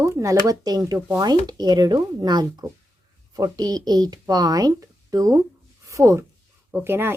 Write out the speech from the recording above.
48.24, 48.24, ಓಕೆನಾ?